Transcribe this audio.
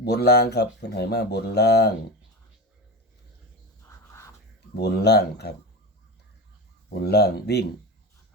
บนล่างครับเพิ่นให้มาบนล่าง บนล่างครับ บนล่างวิ่ง